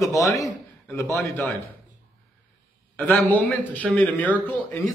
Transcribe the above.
The body, and the body died. At that moment, Hashem made a miracle, and